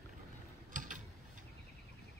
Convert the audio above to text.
(no speech)